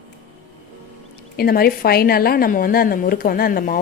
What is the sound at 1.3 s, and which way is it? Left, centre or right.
A woman's voice, left.